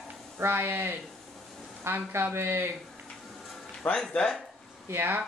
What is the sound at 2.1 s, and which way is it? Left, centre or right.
Speech, right.